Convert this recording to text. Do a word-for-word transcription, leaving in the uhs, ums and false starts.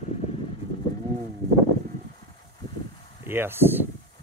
Ooh. Yes.